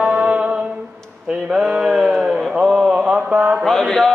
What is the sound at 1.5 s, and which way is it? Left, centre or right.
Mantra, centre.